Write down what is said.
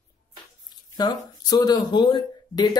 Now, so the whole data